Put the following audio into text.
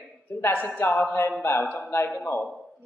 Chúng ta sẽ cho thêm vào trong đây cái màu.